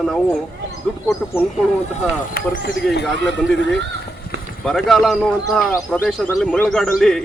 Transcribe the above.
ನಾವು ದುಡ್ಡು ಕೊಟ್ಟು ಕೊಂಡ್ಕೊಳ್ಳುವಂತಹ ಪರಿಸ್ಥಿತಿಗೆ ಈಗಾಗಲೇ ಬಂದಿದ್ದೀವಿ. ಬರಗಾಲ ಅನ್ನುವಂತಹ ಪ್ರದೇಶದಲ್ಲಿ ಮರಳುಗಾಡಲ್ಲಿ.